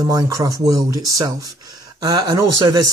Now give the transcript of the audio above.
Minecraft world itself. And also there's